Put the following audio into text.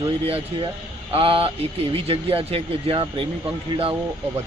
જોઈ રહ્યા છીએ. આ એક એવી જગ્યા છે કે જ્યાં પ્રેમી પંખીડાઓ.